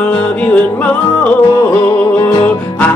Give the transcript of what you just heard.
Love you and more.